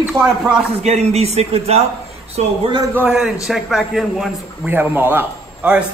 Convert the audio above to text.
Quite a process getting these cichlids out. So we're gonna go ahead and check back in once we have them all out. All right, so